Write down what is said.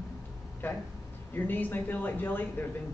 Okay? Your knees may feel like jelly. There's been